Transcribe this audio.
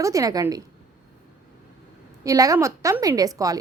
తినకండి. ఇలాగ మొత్తం పిండేసుకోవాలి.